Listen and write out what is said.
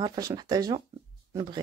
فاش نحتاجو نبغي.